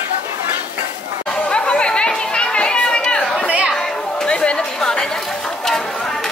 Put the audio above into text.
Không phải đây, chị Khang đấy anh ạ. Đấy à? Đây về nó tí vào đây nhá.